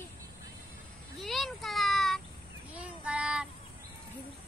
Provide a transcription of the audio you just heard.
Green color, green color.